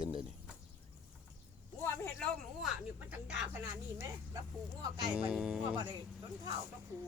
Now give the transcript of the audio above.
เดี๋ยวนี้ งัวมันเฮ็ดล้ม งัวนี่มันจังยาวขนาดนี้แหม แล้วผูกงัวไก่ บัดนี้งัวบ่ได้ต้นเท่าก็ผู